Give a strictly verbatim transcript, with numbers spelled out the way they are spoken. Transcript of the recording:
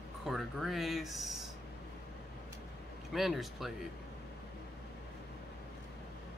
Court of Grace. Commander's Plate.